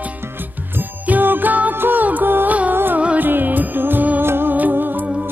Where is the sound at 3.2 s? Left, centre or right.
Right.